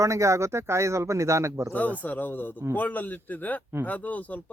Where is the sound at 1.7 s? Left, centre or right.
Left.